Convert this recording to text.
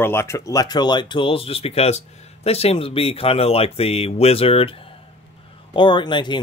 Electrolite tools, just because they seem to be kind of like the Wizard or